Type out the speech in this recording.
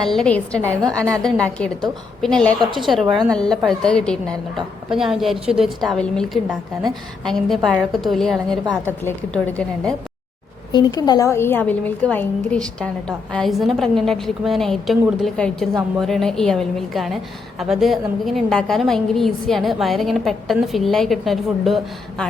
നല്ല ടേസ്റ്റ് ഉണ്ടായിരുന്നു. അങ്ങനെ അത് ഉണ്ടാക്കിയെടുത്തു. പിന്നെ അല്ലേ കുറച്ച് ചെറുപഴം നല്ല പഴുത്തത് കിട്ടിയിട്ടുണ്ടായിരുന്നു കേട്ടോ. അപ്പോൾ ഞാൻ വിചാരിച്ചു ഇത് വെച്ചിട്ട് അവിൽ മിൽക്ക് ഉണ്ടാക്കാമെന്ന്. അങ്ങനത്തെ പഴമൊക്കെ തൊലി കളഞ്ഞൊരു പാത്രത്തിലേക്ക് ഇട്ട് കൊടുക്കുന്നുണ്ട്. എനിക്കുണ്ടല്ലോ ഈ അവിൽ മിൽക്ക് ഭയങ്കര ഇഷ്ടമാണ് കേട്ടോ. ഐസിനെ പ്രഗ്നന്റ് ആയിട്ടിരിക്കുമ്പോൾ ഞാൻ ഏറ്റവും കൂടുതൽ കഴിച്ചൊരു സംഭവമാണ് ഈ അവിൽ മിൽക്കാണ്. അപ്പോൾ അത് നമുക്കിങ്ങനെ ഉണ്ടാക്കാനും ഭയങ്കര ഈസിയാണ്. വയറിങ്ങനെ പെട്ടെന്ന് ഫില്ലായി കിട്ടുന്ന ഒരു ഫുഡ് ആണ്.